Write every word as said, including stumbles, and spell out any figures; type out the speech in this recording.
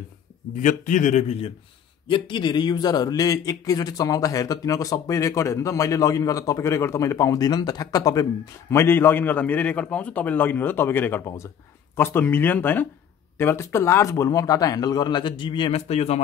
यति धेरै बिलियन, यति धेरै युजरहरूले एकैचोटि चलाउँदाखेरि त तिनीहरूको सबै रेकर्ड हेर्नु त, मैले लगइन गर्दा तपाईँको रेकर्ड त मैले पाउँदिनँ नि त। ठ्याक्क तपाईँ मैले लगइन गर्दा मेरै रेकर्ड पाउँछु, तपाईँले लगइन गर्दा तपाईँको रेकर्ड पाउँछ। कस्तो मिलियन त होइन। त्यही भएर त्यस्तो large volume of data handle गर्नलाई चाहिँ डिबिएमएस त यो जमाना।